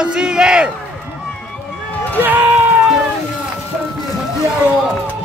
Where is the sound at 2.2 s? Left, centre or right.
Right.